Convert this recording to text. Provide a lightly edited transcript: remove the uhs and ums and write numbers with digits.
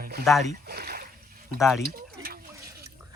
দাড়ি দাড়ি।